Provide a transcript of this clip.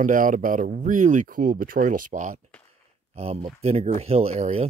Found out about a really cool botryoidal spot, Vinegar Hill area.